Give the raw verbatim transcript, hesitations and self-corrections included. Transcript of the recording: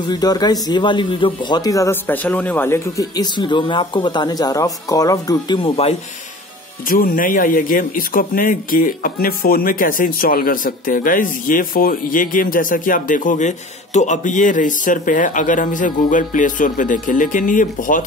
Video. और guys ये वाली वीडियो बहुत ही ज्यादा स्पेशल होने वाली है क्योंकि इस वीडियो में आपको बताने जा रहा हूँ call of duty mobile जो नई आई है गेम, इसको अपने गे, अपने फोन में कैसे इंस्टॉल कर सकते हैं। गाइस ये फोन ये गेम जैसा कि आप देखोगे तो अभी ये रजिस्टर पे है, अगर हम इसे Google play store पे देखें, लेकिन ये बहुत।